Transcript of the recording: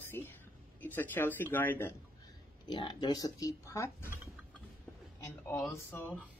See, it's a Chelsea garden. Yeah, there's a teapot and also